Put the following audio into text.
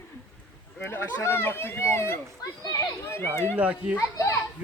Öyle aşağıdan baktığı gibi olmuyor. Ya illaki.